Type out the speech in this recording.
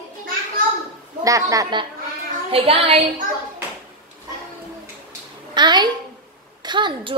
Đạt, Đạt, Đạt. Hey guys. I can't do.